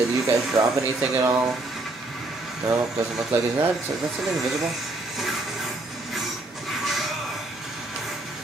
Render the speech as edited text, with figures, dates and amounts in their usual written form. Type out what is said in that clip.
Did you guys drop anything at all? No, doesn't look like it. Is that something invisible?